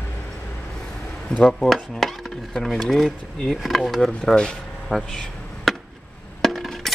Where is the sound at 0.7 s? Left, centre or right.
Centre.